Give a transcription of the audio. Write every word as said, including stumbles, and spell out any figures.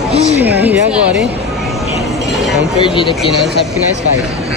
E agora, hein? Estamos perdidos aqui, né? Não sabe o que nós faz.